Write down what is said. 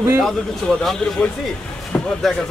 বলছি।